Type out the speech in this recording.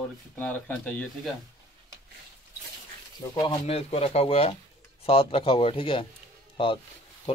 और कितना रखना चाहिए, ठीक है। देखो हमने इसको रखा हुआ है 7 रखा हुआ है, ठीक है, 7। तो।